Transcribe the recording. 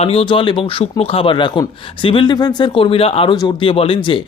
পানীয় জল এবং শুকনো খাবার রাখুন। সিভিল ডিফেন্সের কর্মীরা আরও জোর দিয়ে বলেন যে